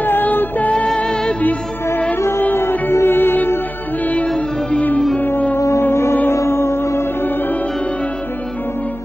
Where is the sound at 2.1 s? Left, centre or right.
Left.